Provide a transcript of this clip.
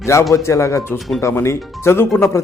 job వచ్చేలాగా చూసుకుంటామని, చదువుకున్న ప్రతి